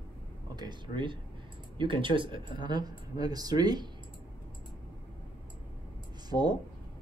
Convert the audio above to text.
Okay, 3. You can choose another like 3, 4.